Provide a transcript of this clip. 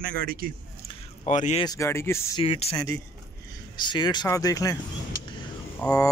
गाड़ी की। और ये इस गाड़ी की सीट्स हैं जी, सीट्स आप देख लें। और।